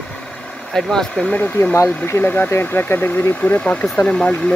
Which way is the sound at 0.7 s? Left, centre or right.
Centre.